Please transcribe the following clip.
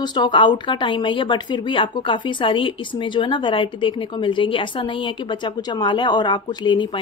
Stock out का time है ये, बट फिर भी आपको काफ़ी सारी इसमें जो है ना वैरायटी देखने को मिल जाएंगी। ऐसा नहीं है कि बचा कुचा माल है और आप कुछ ले नहीं पाएंगे।